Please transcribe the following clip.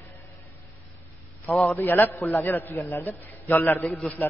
Tovoqni yalab, qo'llarini yalab turganlarida yonlaridagi do'stlar.